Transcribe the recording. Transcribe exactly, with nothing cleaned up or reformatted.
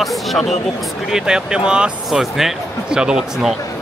シャドーボックスクリエイターやってます。そうですね、シャドーボックスの。